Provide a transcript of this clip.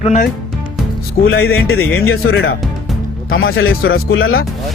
ఎట్లున్నది స్కూల్? అయితే ఏంటిది? ఏం చేస్తుర్రు ఈడ? తమాషాలు చేస్తురా స్కూళ్ళల్లో?